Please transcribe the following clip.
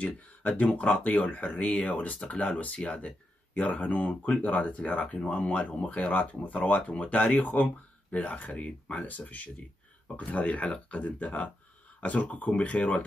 الديمقراطية والحرية والاستقلال والسيادة. يرهنون كل إرادة العراقيين وأموالهم وخيراتهم وثرواتهم وتاريخهم للآخرين مع الأسف الشديد. وقت هذه الحلقة قد انتهى، أترككم بخير.